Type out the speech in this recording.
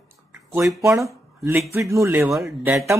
કોઈ પણ લિક્વિડનું level datum.